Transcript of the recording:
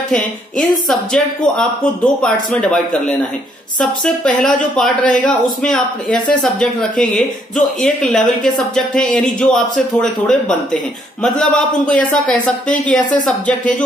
हैं, इन सब्जेक्ट को आपको दो पार्ट्स में डिवाइड कर लेना है। सबसे पहला जो पार्ट रहेगा उसमें आप ऐसे सब्जेक्ट रखेंगे जो एक लेवल के सब्जेक्ट हैं, यानी जो आपसे थोड़े थोड़े बनते हैं। मतलब आप उनको ऐसा कह सकते हैं कि ऐसे सब्जेक्ट है जो